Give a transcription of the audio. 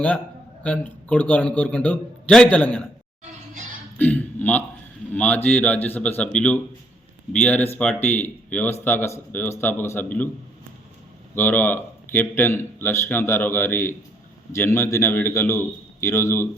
కోరుకోవాలని కోరుకుంటూ జై తెలంగాణ. మాజీ రాజ్యసభ సభ్యులు, బీఆర్ఎస్ పార్టీ వ్యవస్థాపక సభ్యులు గౌరవ కెప్టెన్ లక్ష్మీకాంతారావు గారి జన్మదిన వేడుకలు ఈరోజు.